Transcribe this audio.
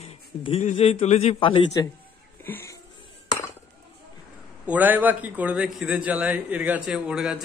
ঢিল যেই তুলেছি পালিয়েছে। ওরাই বা কি করবে খিদের জ্বালায়, এর গাছে ওর গাছে।